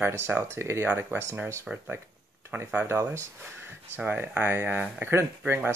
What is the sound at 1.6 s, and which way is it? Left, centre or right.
Speech, centre.